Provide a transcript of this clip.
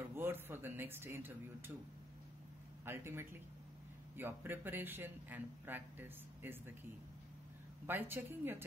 Worth for the next interview too. Ultimately, your preparation and practice is the key. By checking your